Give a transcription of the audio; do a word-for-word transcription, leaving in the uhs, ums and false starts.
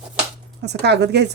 असं कागद घ्यायचं.